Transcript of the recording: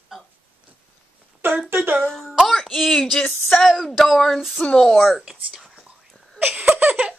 Oh. Aren't you just so darn smart? It's still recording.